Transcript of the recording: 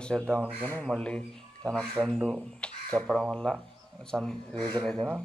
చేద్దాం అనుకుని మళ్ళీ తన ఫ్రెండు చెప్పడం వల్ల సమ్ రీజన్ ఏదైనా.